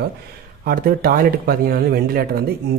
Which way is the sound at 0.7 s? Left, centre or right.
Right.